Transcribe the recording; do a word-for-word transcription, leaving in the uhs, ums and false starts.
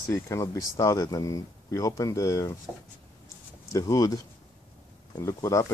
See, it cannot be started, and we open the the hood and look what happened.